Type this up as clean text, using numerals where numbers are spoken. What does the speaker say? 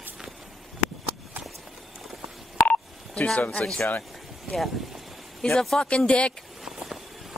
276 County. Yeah. He's a fucking dick.